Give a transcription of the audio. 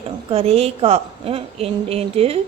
கரேகா என்று.